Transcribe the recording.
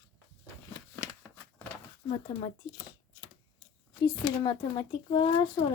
Matematik. Bir sürü matematik var. Sonra